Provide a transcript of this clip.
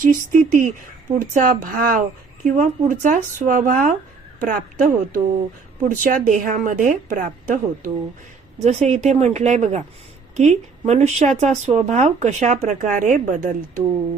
स्थिती, पुढचा भाव किंवा पुढचा स्वभाव प्राप्त होतो, पुढच्या देहामध्ये प्राप्त होतो. जसे इथे म्हटलंय बघा की मनुष्याचा स्वभाव कशा प्रकारे बदलतो.